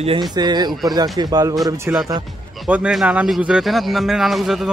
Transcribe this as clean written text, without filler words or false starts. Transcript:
यहीं से ऊपर जाके बाल वगैरह भी छिला था। बहुत मेरे नाना भी गुजरे थे ना, मेरे नाना गुजरे थे।